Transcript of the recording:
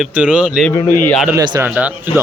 చెప్తారు లేపిండు ఈ ఆటోలు వేస్తాడంట, చూద్దాం.